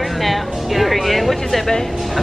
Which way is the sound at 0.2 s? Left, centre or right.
Centre.